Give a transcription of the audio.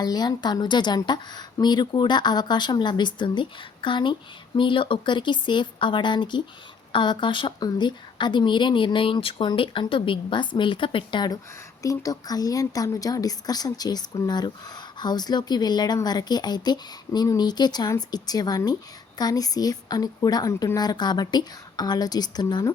కళ్యాణ్, తనుజ జంట మీరు కూడా అవకాశం లభిస్తుంది. కానీ మీలో ఒకరికి సేఫ్ అవ్వడానికి అవకాశం ఉంది. అది మీరే నిర్ణయించుకోండి అంటూ బిగ్ బాస్ మెలిక పెట్టాడు. దీంతో కళ్యాణ్, తనుజ డిస్కషన్ చేసుకున్నారు. హౌస్లోకి వెళ్ళడం వరకే అయితే నేను నీకే ఛాన్స్ ఇచ్చేవాడిని. కానీ సేఫ్ అని కూడా అంటున్నారు కాబట్టి ఆలోచిస్తున్నాను.